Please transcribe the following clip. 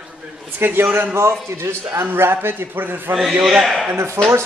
Let's get Yoda involved. You just unwrap it, you put it in front of Yoda, and the Force.